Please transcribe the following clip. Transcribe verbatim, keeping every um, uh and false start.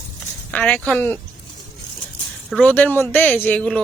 আর এখন রোদের মধ্যে এই যে এগুলো।